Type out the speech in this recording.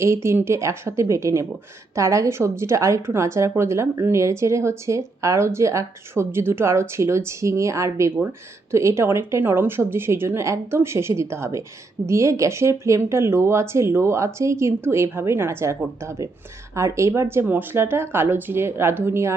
এই তিনটে একসাথে বেটে নেব। তার আগে সবজিটা আরেকটু নাড়াচাড়া করে দিলাম। নেড়ে চেড়ে হচ্ছে আরও যে এক সবজি দুটো আরও ছিল, ঝিঙে আর বেগুন, তো এটা অনেকটাই নরম সবজি, সেই জন্য একদম শেষে দিতে হবে। দিয়ে গ্যাসের ফ্লেমটা লো আছে, লো আছেই কিন্তু এইভাবেই নাড়াচাড়া করতে হবে। আর এবার যে মশলাটা, কালো জিরে, রাঁধুনি।